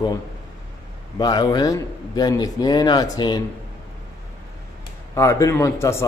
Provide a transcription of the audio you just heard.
باعوهن ذن اثنيناتهن. بالمنتصف.